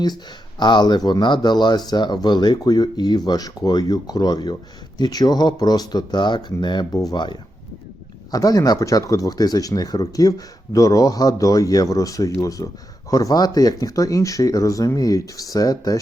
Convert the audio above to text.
Але вона далася великою і важкою кров'ю. Нічого просто так не буває. А далі на початку 2000-х років дорога до Євросоюзу. Хорвати, як ніхто інший, розуміють все те,